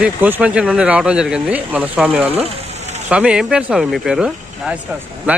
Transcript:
కూసుమంచి నుండి రావడం జరిగింది మన స్వామి వాళ్ళు. స్వామి ఏం పేరు స్వామి మీ పేరు?